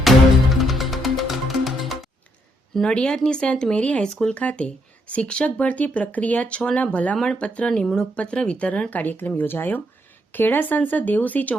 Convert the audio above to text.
નડિયાદની Saint મેરી high school ખાતે શિક્ષક ભરતી પ્રક્રિયા 6ના ભલામણ પત્ર, નિમણૂક પત્ર વિતરણ કાર્યક્રમ યોજાયો. ખેડા સાંસદ દેવુસિંહ.